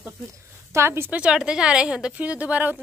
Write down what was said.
तो आप इस पे चढ़ते जा रहे हैं तो फिर दोबारा।